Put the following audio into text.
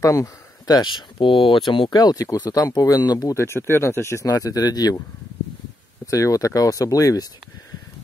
Там теж по цьому келтікусу там повинно бути 14-16 рядів. Це його така особливість.